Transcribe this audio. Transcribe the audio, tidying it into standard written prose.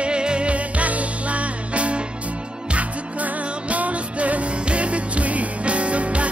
Got to climb on the stairs in between.